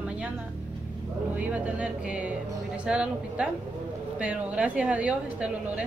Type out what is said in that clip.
Mañana lo iba a tener que movilizar al hospital, pero gracias a Dios lo logré.